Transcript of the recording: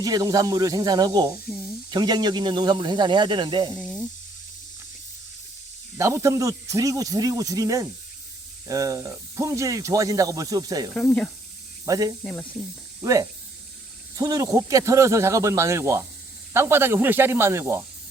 질의 농산물을 생산하고 네. 경쟁력 있는 농산물을 생산해야 되는데 네. 나부텀도 줄이고 줄이고 줄이면 품질 좋아진다고 볼 수 없어요. 그럼요. 맞아요? 네, 맞습니다. 왜? 손으로 곱게 털어서 작업한 마늘과 땅바닥에 후레 샤린 마늘과.